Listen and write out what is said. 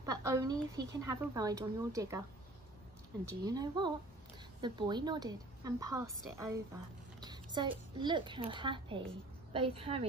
But only if he can have a ride on your digger. And do you know what? The boy nodded and passed it over. So look how happy both Harry